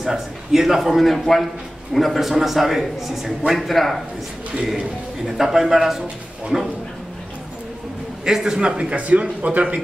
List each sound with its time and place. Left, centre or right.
0.0 s a man's voice: centre
4.6 s speech: centre
8.3 s a man's voice: centre; by 9.8 s right